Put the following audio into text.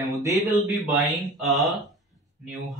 They will be buying a new.